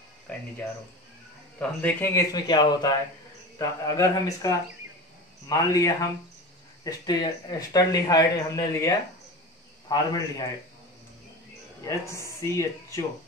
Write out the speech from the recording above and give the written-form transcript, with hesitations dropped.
Cannizzaro. तो हम देखेंगे इसमें क्या होता है। तो अगर हम इसका मान लिया, हम एस्टल्डिहाइड हमने लिया फॉर्मेल्डिहाइड HCHO।